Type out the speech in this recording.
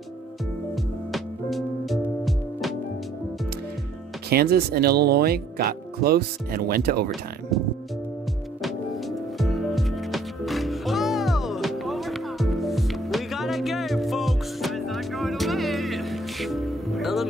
Kansas and Illinois got close and went to overtime. Oh! We got a game, folks. It's not going away.